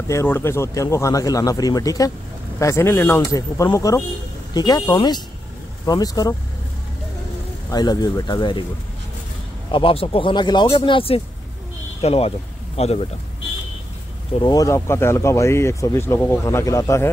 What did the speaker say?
Road पे सोते हैं, उनको खाना खिलाना फ्री में, ठीक है? पैसे नहीं लेना उनसे, ऊपर मुँह करो, ठीक है? प्रॉमिस, प्रॉमिस करो। I love you बेटा, वेरी गुड। अब आप सबको खाना खिलाओगे अपने हाथ से? चलो आ जाओ, आ जाओ बेटा। तो रोज आपका तहलका भाई 120 लोगों को खाना खिलाता है।